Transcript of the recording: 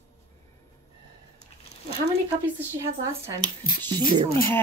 How many puppies did she have last time? She's only had